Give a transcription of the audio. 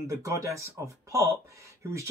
The goddess of pop, who was